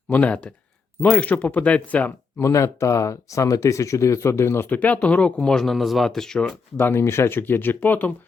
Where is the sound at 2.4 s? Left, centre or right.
Left; by 6.6 s centre.